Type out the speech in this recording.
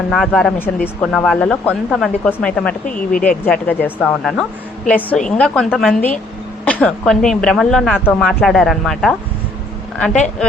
నా ద్వారా మిషన్ తీసుకున్న వాళ్ళలో కొంతమంది కోసం అయితే మటుకు ఈ వీడియో ఎగ్జాక్ట్గా చేస్తూ ఉన్నాను. ప్లస్ ఇంకా కొంతమంది కొన్ని భ్రమల్లో నాతో మాట్లాడారనమాట. అంటే